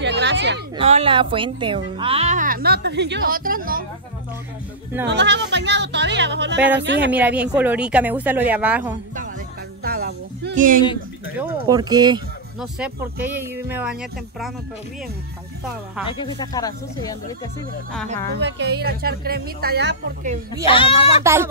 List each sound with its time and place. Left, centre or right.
0.0 s a sound: right
0.7 s speech: centre
5.0 s speech: right
7.1 s a woman's voice: centre
9.8 s a sound: right
11.3 s speech: centre
12.5 s a woman's voice: centre
16.1 s speech: centre
18.4 s speech: right
20.6 s speech: centre
21.2 s speech: centre